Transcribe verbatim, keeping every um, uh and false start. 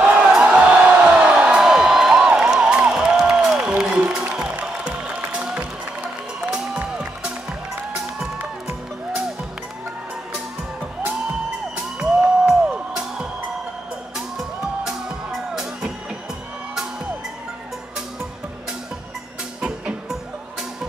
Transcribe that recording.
Tuli.